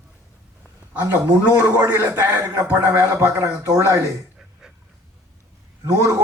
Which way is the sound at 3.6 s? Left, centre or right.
Right.